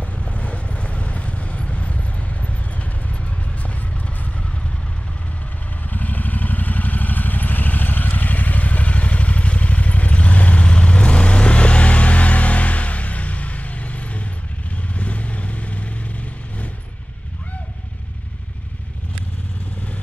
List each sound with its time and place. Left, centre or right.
0.0 s vehicle: left
5.9 s vehicle: left